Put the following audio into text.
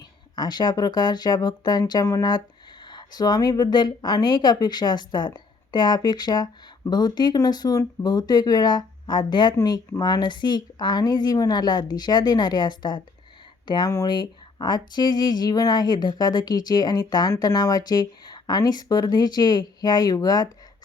अशा प्रकारच्या भक्तांच्या मनात स्वामीबद्दल अनेक अपेक्षा असतात. त्या अपेक्षा भौतिक नसून बहुतेक वेळा आध्यात्मिक, मानसिक आणि जीवनाला दिशा देणाऱ्या असतात. त्यामुळे आजचे जे जीवन आहे धकाधकीचे आणि ताणतणावाचे आणि स्पर्धेचे, ह्या युगात.